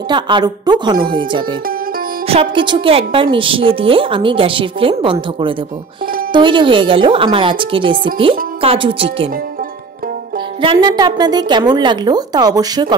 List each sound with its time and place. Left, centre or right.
0.1 s a woman's voice: centre
2.2 s a woman's voice: right
10.6 s a woman's voice: centre